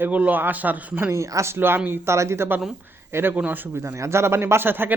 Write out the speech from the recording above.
এগুলো আসার মানে আসলেও আমি তারা দিতে পারুম, এটা কোনো অসুবিধা নেই। আর যারা মানে বাসায় থাকে।